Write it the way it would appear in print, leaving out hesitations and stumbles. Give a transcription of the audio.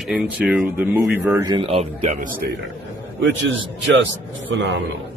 Into the movie version of Devastator, which is just phenomenal.